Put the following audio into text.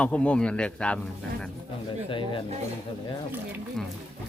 เอาข้อมุมอย่างเลข3นั่น ต้องได้ใส่แว่นเบิ่งซะแล้ว อืม